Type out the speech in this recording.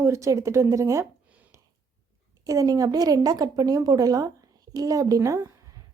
உரித்து எடுத்துகிட்டு வந்துடுங்க. இதை நீங்கள் அப்படியே ரெண்டாக கட் பண்ணியும் போடலாம். இல்லை அப்படின்னா